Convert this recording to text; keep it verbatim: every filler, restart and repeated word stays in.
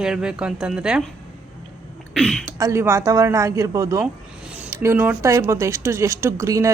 ಹೇಳಬೇಕು ಅಂತಂದರೆ ಅಲ್ಲಿ ವಾತಾವರಣ ಆಗಿರ್ಬೋದು, ನೀವು ನೋಡ್ತಾ ಇರ್ಬೋದು ಎಷ್ಟು ಎಷ್ಟು ಗ್ರೀನರಿ.